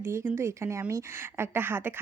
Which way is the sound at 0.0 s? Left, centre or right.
Right.